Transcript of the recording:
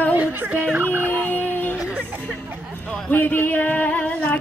Space with the air like.